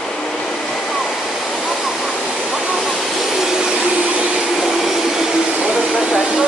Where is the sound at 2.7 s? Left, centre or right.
Centre.